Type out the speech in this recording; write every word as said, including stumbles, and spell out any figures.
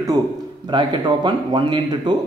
Two bracket open one into two.